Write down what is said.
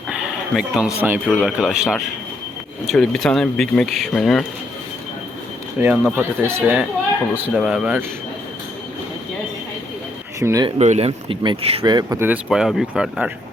McDonald's'tan yapıyoruz arkadaşlar. Şöyle bir tane Big Mac menü. Ve yanına patates ve kolasıyla beraber. Şimdi böyle Big Mac ve patates bayağı büyük verdiler.